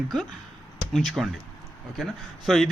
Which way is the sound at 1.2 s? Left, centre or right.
Centre.